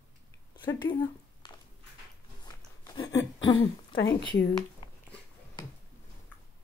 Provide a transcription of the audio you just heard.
Set ना. Thank you.